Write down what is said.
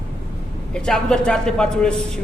याच्या अगोदर 4 ते 5 वेळेस.